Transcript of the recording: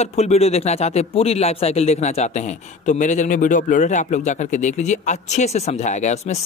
Full video देखना चाहते हैं, पूरी लाइफ साइकिल देखना चाहते हैं तो मेरे चैनल में वीडियो अपलोडेड है, आप लोग जाकर के देख लीजिए, अच्छे से समझाया गया है उसमें।